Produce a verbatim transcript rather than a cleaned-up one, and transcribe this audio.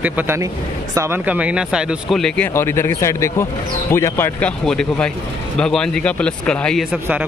पता नहीं सावन का महीना शायद उसको लेके। और इधर की साइड देखो पूजा पाठ का, वो देखो भाई भगवान जी का प्लस कढ़ाई, ये सब सारा।